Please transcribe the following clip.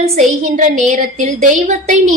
செய்கின்ற நேரத்தில் தெய்வத்தை நீ